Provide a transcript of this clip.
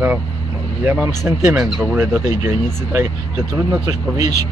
No, ja mam sentyment w ogóle do tej dzielnicy, tak, że trudno coś powiedzieć.